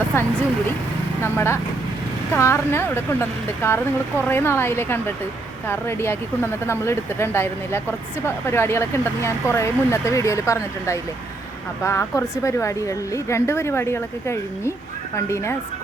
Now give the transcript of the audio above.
സഞ്ജുവും കൂടി നമ്മുടെ കാറിനെ ഇവിടെ കൊണ്ടുവന്നിട്ടുണ്ട്. കാറ് നിങ്ങൾ കുറേ നാളായില്ലേ കണ്ടിട്ട്. കാർ റെഡിയാക്കി കൊണ്ടുവന്നിട്ട് നമ്മൾ എടുത്തിട്ടുണ്ടായിരുന്നില്ല. കുറച്ച് പരിപാടികളൊക്കെ ഉണ്ടെന്ന് ഞാൻ കുറേ മുന്നത്തെ വീഡിയോയിൽ പറഞ്ഞിട്ടുണ്ടായില്ലേ. അപ്പോൾ ആ കുറച്ച് പരിപാടികളിൽ രണ്ട് പരിപാടികളൊക്കെ കഴിഞ്ഞ് വണ്ടീനെ.